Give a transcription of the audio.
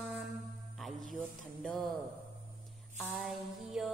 I hear thunder. I hear.